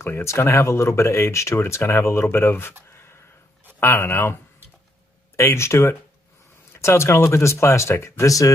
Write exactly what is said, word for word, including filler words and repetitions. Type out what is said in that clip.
It's gonna have a little bit of age to it. It's gonna have a little bit of, I don't know, age to it. That's how it's gonna look with this plastic. This is